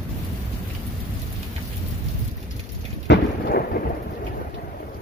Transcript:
(no speech)